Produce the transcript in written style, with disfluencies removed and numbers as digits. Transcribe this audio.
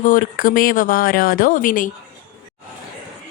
Work மேவ வாராதோ வினை.